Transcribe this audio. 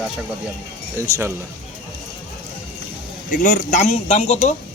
আশাবাদী আমি। ইনশাল্লাহ। এগুলোর দাম কত?